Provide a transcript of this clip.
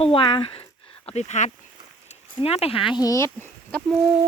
ว่าเอาไปผัด ย่าไปหาเห็ดกับหมู่